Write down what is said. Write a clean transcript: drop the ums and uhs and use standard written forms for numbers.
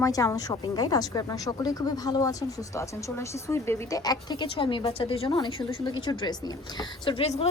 My channel shopping guide. আজকে আপনারা সকলেই খুবই ভালো আছেন, সুস্থ আছেন। চলে আসছি সুইট বেবিতে 1 থেকে 6 মেয়ে বাচ্চাদের জন্য অনেক সুন্দর সুন্দর কিছু ড্রেস নিয়ে। সো ড্রেসগুলো